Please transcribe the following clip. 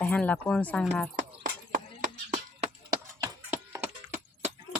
ह्यांना कोण सांगणार?